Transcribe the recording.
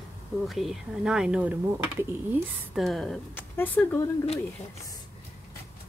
Okay, now I know the more opaque it is, the lesser golden glow it has.